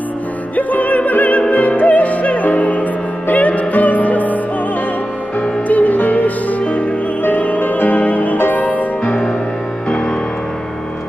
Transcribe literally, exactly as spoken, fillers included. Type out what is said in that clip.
If I'm repetitious, it's 'cause you're so delicious.